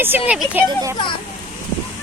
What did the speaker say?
Şimdi bir kere de yapalım.